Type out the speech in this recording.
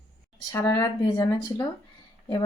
সারা রাত ভেজানো ছিল। এবার।